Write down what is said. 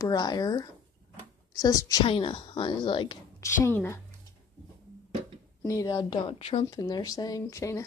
Briar. It says China on his leg. China. Need to add Donald Trump in there saying China.